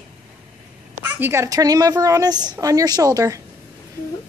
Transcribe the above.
You got to turn him over on your shoulder.